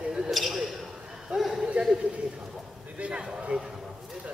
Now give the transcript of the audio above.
你遮你有去溪头无？溪头啊。